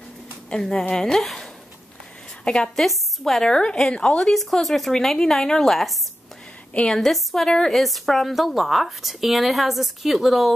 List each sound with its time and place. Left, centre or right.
0.5 s a woman's voice: centre
2.4 s a woman's voice: centre
2.7 s a woman's voice: centre; by 4.2 s left
4.2 s a woman's voice: centre